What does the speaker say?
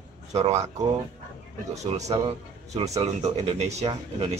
Soroako untuk Sulsel, Sulsel untuk Indonesia, Indonesia.